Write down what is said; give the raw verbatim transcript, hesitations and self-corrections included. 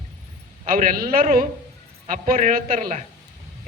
ಅವರೆಲ್ಲರೂ ಅಪ್ಪವ್ರು ಹೇಳ್ತಾರಲ್ಲ.